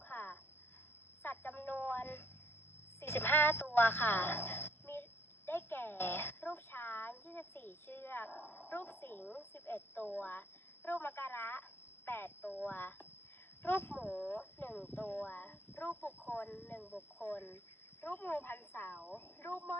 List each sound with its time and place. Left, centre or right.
0.1 s a sound: left
3.0 s a woman's voice: left
5.5 s a sound: left
8.7 s a woman's voice: left
9.2 s speech: centre
9.6 s speech: left
10.2 s a woman's voice: left
12.6 s speech: left
14.0 s speech: centre
14.3 s speech: left
16.7 s speech: centre
17.2 s speech: left